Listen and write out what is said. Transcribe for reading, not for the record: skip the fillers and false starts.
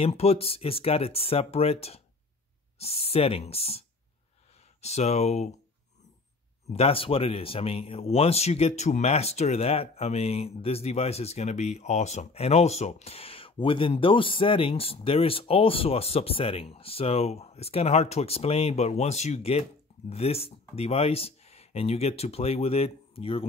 Inputs, it's got its separate settings. So that's what it is. I mean, once you get to master that, I mean, this device is going to be awesome. And also, within those settings, there is also a subsetting. So it's kind of hard to explain, but once you get this device and you get to play with it, you're